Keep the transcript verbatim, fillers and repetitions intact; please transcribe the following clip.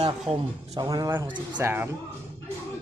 คม สองพันห้าร้อยหกสิบสาม